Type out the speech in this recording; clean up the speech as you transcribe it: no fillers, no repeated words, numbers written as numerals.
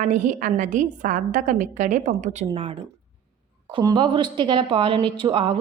అన్నది సార్థకమిక్కడే పంపుచున్నాడు. కుంభవృష్టిగల పాలునిచ్చు ఆవు.